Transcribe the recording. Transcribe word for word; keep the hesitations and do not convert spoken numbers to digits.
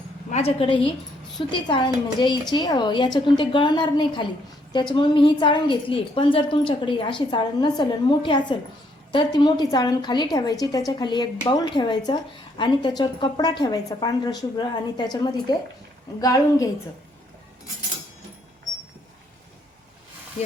माझ्याकडे ही सुती चाळण, म्हणजे हिची याच्यातून ते गळणार नाही खाली, त्याच्यामुळे मी ही चाळण घेतली. पण जर तुमच्याकडे अशी चाळण नसेल आणि मोठी असेल तर ती मोठी चाळण खाली ठेवायची, त्याच्या खाली एक बाऊल ठेवायचं आणि त्याच्यावर कपडा ठेवायचा पांढरा शुभ्र आणि त्याच्यामध्ये ते गाळून घ्यायचं.